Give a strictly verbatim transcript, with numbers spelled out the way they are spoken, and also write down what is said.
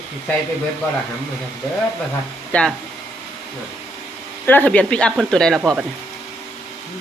สิใส่ไปเบิดบ่ล่ะหำว่าซั่นเบิดว่าซั่น จ้ะ แล้วทะเบียนปิกอัพเพิ่นตัวใดล่ะพ่อบัดนี้